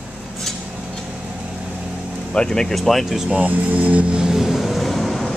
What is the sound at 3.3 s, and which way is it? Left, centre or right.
Speech, right.